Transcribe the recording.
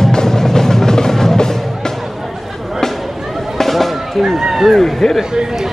1, 2, 3, hit it.